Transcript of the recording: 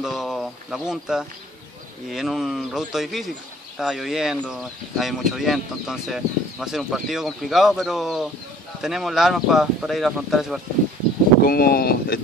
La punta y en un reducto difícil, estaba lloviendo, hay mucho viento, entonces va a ser un partido complicado, pero tenemos las armas para ir a afrontar ese partido. ¿Cómo